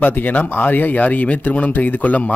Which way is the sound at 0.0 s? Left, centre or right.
Left.